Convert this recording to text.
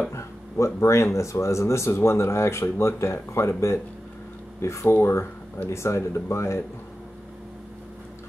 What brand this was, and this is one that I actually looked at quite a bit before I decided to buy it.